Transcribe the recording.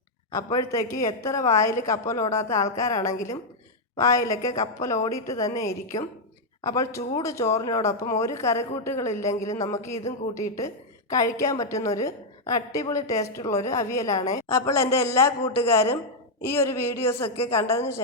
അപ്പോഴത്തേക്ക് എത്ര വായിൽ കപ്പലോടാത്ത ആൾക്കാരാണെങ്കിലും വായിലൊക്കെ കപ്പലോടിയിട്ട് തന്നെ ഇരിക്കും. അപ്പോൾ ചൂട് ചോറിനോടൊപ്പം ഒരു കറിക്കൂട്ടുകളില്ലെങ്കിലും നമുക്ക് ഇതും കൂട്ടിയിട്ട് കഴിക്കാൻ പറ്റുന്നൊരു അടിപൊളി ടേസ്റ്റുള്ളൊരു അവിയലാണ്. അപ്പോൾ എന്റെ എല്ലാ കൂട്ടുകാരും ഈ ഒരു വീഡിയോസൊക്കെ കണ്ടതിന്.